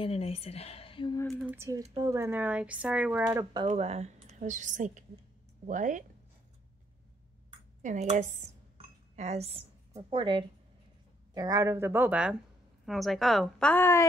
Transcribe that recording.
And I said, I want milk tea with boba. And they're like, sorry, we're out of boba. I was just like, what? And I guess, as reported, they're out of the boba. I was like, oh, bye.